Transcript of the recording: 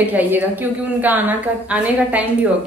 लेके आइएगा, क्योंकि उनका आने का टाइम भी हो गया।